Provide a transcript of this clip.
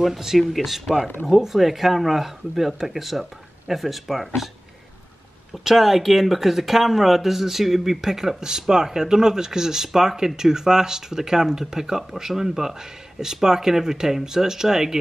Want to see if we get spark, and hopefully a camera will be able to pick this up if it sparks. We'll try that again because the camera doesn't seem to be picking up the spark. I don't know if it's because it's sparking too fast for the camera to pick up or something, but it's sparking every time. So let's try it again.